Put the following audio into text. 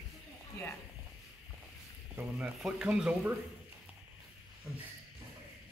Yeah. So when that foot comes over, I'm